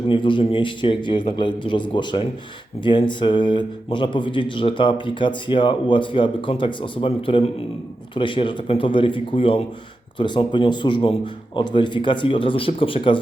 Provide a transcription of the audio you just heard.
W dużym mieście, gdzie jest nagle dużo zgłoszeń, więc można powiedzieć, że ta aplikacja ułatwiłaby kontakt z osobami, które się, że tak powiem, to weryfikują, które są odpowiednią służbą od weryfikacji i od razu szybko przekazują.